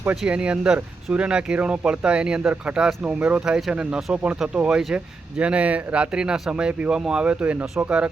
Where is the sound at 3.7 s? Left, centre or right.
Right.